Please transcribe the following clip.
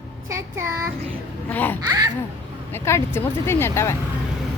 കടിച്ചു മുറിച്ച് തിന്നട്ടവൻ.